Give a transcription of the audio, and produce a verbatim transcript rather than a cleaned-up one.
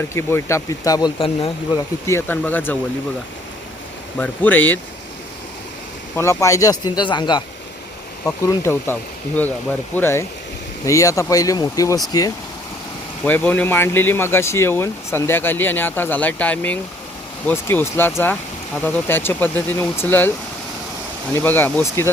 की बोयटा पिता बोलताना ही बघा किती येतात बघा जवळ. ही बघा, भरपूर आहेत. कोणाला पाहिजे असतील तर सांगा, पकडून ठेवता. ही बघा, भरपूर आहे. ही आता पहिली मोठी बोसकी आहे. वैभवने मांडलेली मगाशी येऊन संध्याकाळी आणि आता झाला टायमिंग बोसकी उचलाचा. आता तो त्याच्या पद्धतीने उचलल. आणि बघा बोसकीचा.